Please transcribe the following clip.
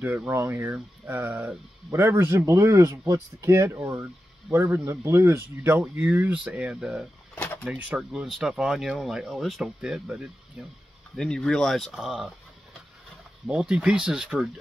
Do it wrong here. Whatever's in blue is what's the kit, or whatever in the blue is you don't use, and you know, you start gluing stuff on, you know, like, oh, this don't fit, but it, you know, then you realize, multi pieces for.